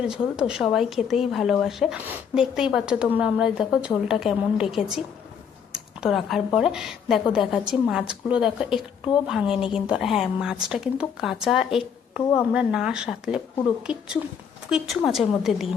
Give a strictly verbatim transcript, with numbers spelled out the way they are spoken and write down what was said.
ঝোল তো সবাই খেতেই ভালোবাসে। দেখতেই পাচ্ছ তোমরা, আমরা দেখো ঝোলটা কেমন রেখেছি। তো রাখার পরে দেখো দেখাচ্ছি মাছগুলো, দেখো একটুও ভাঙেনি কিন্তু। হ্যাঁ, মাছটা কিন্তু কাঁচা একটু আমরা না সাতলে পুরো কিচ্ছু কিচ্ছু মাছের মধ্যে দিই।